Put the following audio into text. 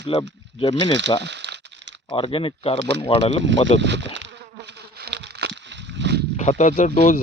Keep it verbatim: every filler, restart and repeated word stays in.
आपल्या जमिनीचा organic carbon वाढायला मदत होते. खताचा डोस.